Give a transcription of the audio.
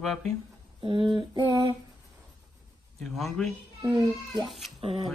Papi? Yeah. You hungry? Yeah.